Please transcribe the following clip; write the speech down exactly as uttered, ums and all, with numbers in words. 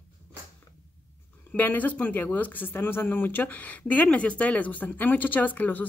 Vean esos puntiagudos que se están usando mucho. Díganme si a ustedes les gustan. Hay muchas chavas que los usan.